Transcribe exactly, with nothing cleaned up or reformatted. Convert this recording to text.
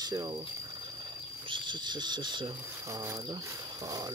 Voilà.